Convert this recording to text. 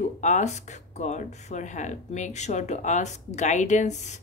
To ask God for help. Make sure to ask guidance.